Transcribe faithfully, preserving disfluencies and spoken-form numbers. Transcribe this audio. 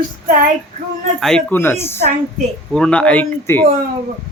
नुसतं ऐकूनच ऐकूनच. ती सांगते. पूर्ण कोण- ऐकते. को-